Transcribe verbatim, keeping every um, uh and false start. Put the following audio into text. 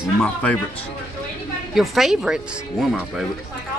One of my favorites. Your favorites? One of my favorites.